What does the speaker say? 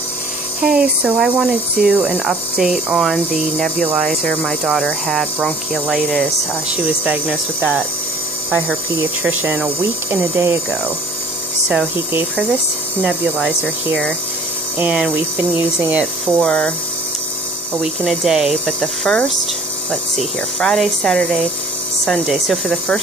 Hey, so I want to do an update on the nebulizer. My daughter had bronchiolitis. She was diagnosed with that by her pediatrician a week and a day ago. So he gave her this nebulizer here, and we've been using it for a week and a day. But the first, let's see here, Friday, Saturday, Sunday. So for the first